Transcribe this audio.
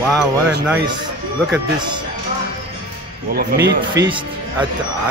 Wow, what a nice look at this meat feast at.